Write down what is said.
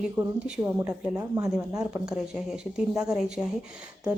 करून ती शिवामूठ आपल्याला महादेवांना अर्पण करायची आहे. अशी तीनदा करायची आहे. तर.